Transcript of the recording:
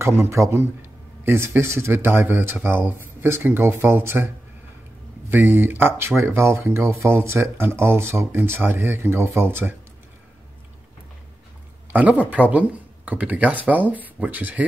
Common problem is this is the diverter valve. This can go faulty, the actuator valve can go faulty, and also inside here can go faulty. Another problem could be the gas valve, which is here.